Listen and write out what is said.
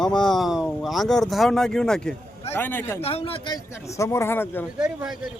मामा, अंगावर धाव ना घेऊ ना की. काय नाही, काय नाही. समोर हा ना त्याला. गरीब आहे, गरीब.